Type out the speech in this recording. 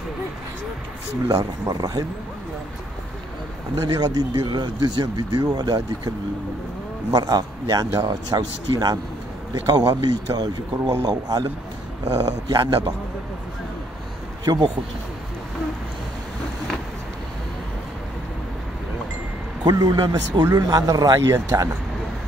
بسم الله الرحمن الرحيم. أنني غادي ندير deuxième vidéo على هذيك المرأة اللي عندها 69 عام لقاوها ميتة، je crois والله أعلم، في عنابة. شوفوا خوتي، كلنا مسؤولون عن الرعية نتاعنا.